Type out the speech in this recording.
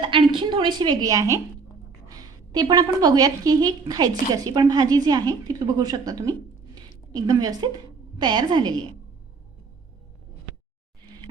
आणखीन थोडीशी वेगळी आहे, ते पण आपण बघूयात की ही खायची कशी. पण भाजी जी आहे ती बघू शकता तुम्ही, एकदम व्यवस्थित तयार झालेली आहे.